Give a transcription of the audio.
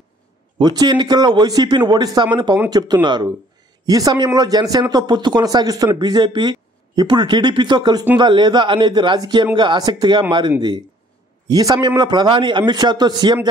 వచ్చే ఎన్నికల్లో వైసీపీని ఓడిస్తామని పవన్ చెబుతున్నారు. ఈ సమయంలో జనసేనతో పొత్తు కొనసాగిస్తున్న బీజేపీ ఇప్పుడు టీడీపీతో కలుస్తుందా లేదా అనేది రాజకీయంగా ఆసక్తిగా మారింది. ఈ సమయంలో ప్రధాని అమిత్ షాతో సీఎం.